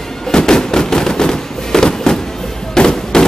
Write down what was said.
(no speech)